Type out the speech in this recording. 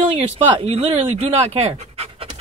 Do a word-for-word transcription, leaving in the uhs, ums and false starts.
Stealing your spot. You literally do not care.